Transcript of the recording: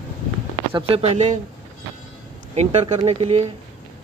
सबसे पहले इंटर करने के लिए।